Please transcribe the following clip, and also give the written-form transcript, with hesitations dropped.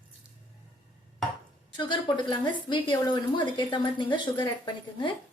Sugar போட்டுக்கலாங்க. Sweet எவ்வளோ வேணுமோ அதுக்கேற்ற மாதிரி நீங்கள் சுகர் ஆட் பண்ணிக்கோங்க.